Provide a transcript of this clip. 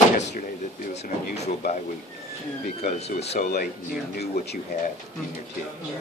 Yesterday that it was an unusual bye week because it was so late and you knew what you had in your team.